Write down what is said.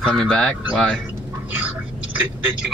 Coming back? Why? Did you